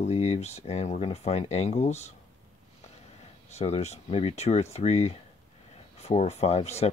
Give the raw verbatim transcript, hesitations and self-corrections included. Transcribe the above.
Leaves, and we're gonna find angles. So there's maybe two or three, four or five separate.